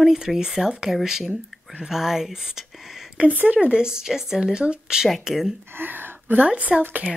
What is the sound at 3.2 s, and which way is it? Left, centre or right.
Speech, right.